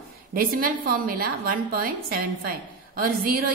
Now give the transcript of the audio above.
Decimal form मिला 1.75 और 0।